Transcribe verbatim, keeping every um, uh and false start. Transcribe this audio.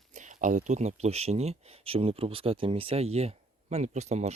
Але тут на площині, щоб не пропускати місця, є в мене просто маршрут.